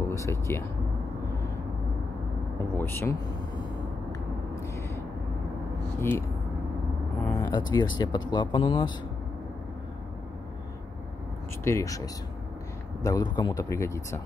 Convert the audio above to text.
По высоте 8. И отверстие под клапан у нас 4,6. Да, вдруг кому-то пригодится.